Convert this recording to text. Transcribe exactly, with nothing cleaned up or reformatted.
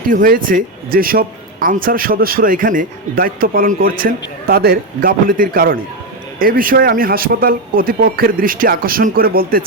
এটি হয়েছে যেসব আনসার সদস্যরা এখানে দায়িত্ব পালন করছেন তাদের গাফিলতির কারণে। এ বিষয়ে আমি হাসপাতাল কর্তৃপক্ষের দৃষ্টি আকর্ষণ করে বলতে।